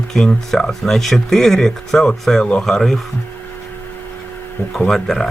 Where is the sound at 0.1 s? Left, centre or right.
Centre.